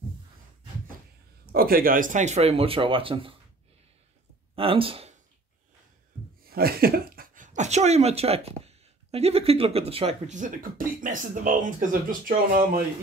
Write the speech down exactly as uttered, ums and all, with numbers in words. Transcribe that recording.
Okay guys, thanks very much for watching. And I'll show you my track. I'll give a quick look at the track, which is in a complete mess at the moment because I've just thrown all my